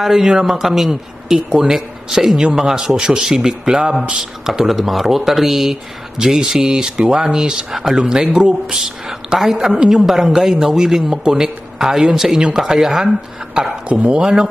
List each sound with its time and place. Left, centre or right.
0.0 s a man's voice: centre
7.7 s a man's voice: centre
13.6 s speech: right